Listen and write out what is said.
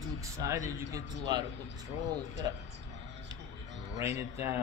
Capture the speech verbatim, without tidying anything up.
Too excited, you get too out of control. You gotta rein it down.